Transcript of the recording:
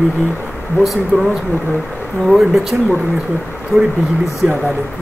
की वो synchronous motor, वो इंडक्शन मोटर की निस्बत थोड़ी बिजली ज़्यादा लेती है।